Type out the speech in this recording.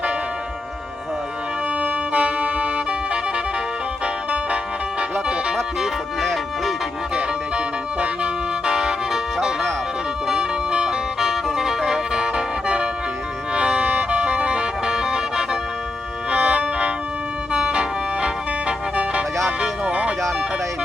ละตกมาปีฝนแล้ง เคยกินแกงได้กินป่น ลูกชาวนาคนจนตั้งแต่เบิ่งแต่ฟ้าปี ละย้านเด้หนอ ย้านแต่ได้น